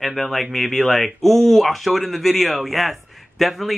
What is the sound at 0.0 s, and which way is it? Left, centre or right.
Speech, centre.